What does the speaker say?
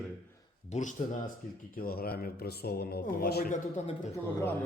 Бурштина скільки кілограмів пресованого по вашій Ну, мова йде тут не про технології. кілограми.